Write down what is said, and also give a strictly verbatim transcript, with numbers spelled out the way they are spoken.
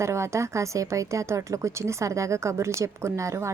తర్వాత కాసేపు అయితే ఆ తోటలో కూర్చుని సరదాగా కబుర్లు చెప్పుకున్నారు.